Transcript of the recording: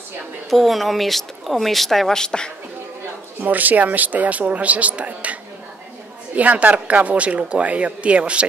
Puvun omistajasta, morsiamesta ja sulhasesta. Että ihan tarkkaa vuosilukua ei ole tiedossa.